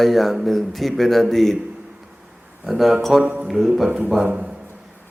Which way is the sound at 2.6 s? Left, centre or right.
Centre.